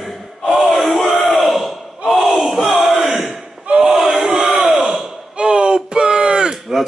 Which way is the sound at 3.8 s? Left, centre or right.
Centre.